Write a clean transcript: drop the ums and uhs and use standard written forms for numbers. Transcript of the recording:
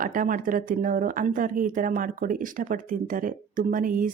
ಹಠ ಮಾಡ್ತಾರೆ ತಿನ್ನೋರು, ಅಂಥವ್ರಿಗೆ ಈ ಥರ ಮಾಡಿಕೊಡಿ, ಇಷ್ಟಪಟ್ಟು ತಿಂತಾರೆ. ತುಂಬಾ ಈಸಿ.